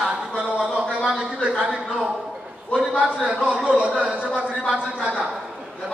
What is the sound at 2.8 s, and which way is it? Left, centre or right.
A man's voice, right.